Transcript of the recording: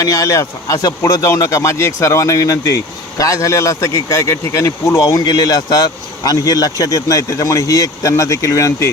पाणी आल्यास असं पुढं जाऊ नका. माझी एक सर्वांना विनंती आहे. काय झालेलं असतं की काय काही ठिकाणी पूल वाहून गेलेले असतात आणि हे लक्षात येत नाही, त्याच्यामुळे ही एक त्यांना देखील विनंती आहे.